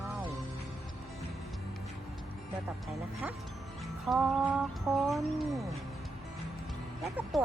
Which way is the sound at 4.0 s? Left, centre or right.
Centre.